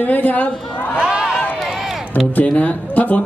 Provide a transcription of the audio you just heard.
ไหมครับ โอเคนะถ้าฝน